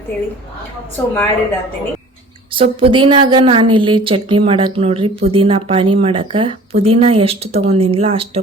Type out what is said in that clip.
ಹೇಳಿ so ಮಾಡಿಡತ್ತೀನಿ. So ಪುದೀನಾಗ ನಾನಿಲ್ಲಿ ಚಟ್ನಿ ಮಾಡಕ್ಕೆ ನೋಡ್ರಿ, ಪುದೀನ ಪಾನಿ ಮಾಡಕ್ಕೆ ಪುದೀನ ಎಷ್ಟು ತೊಗೊಂಡಿಲ್ಲ ಅಷ್ಟು.